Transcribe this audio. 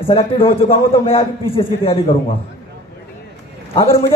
Selected हो चुका हूं, तो मैं अभी पीसीएस की तैयारी करूंगा। अगर मुझे।